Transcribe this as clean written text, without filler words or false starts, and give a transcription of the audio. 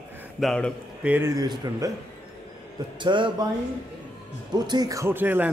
ഇതാ അവിടെ പേരെഴുതി വെച്ചിട്ടുണ്ട്, the Turbine Boutique Hotel and.